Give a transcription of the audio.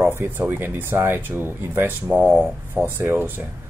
Profit, so we can decide to invest more for sales.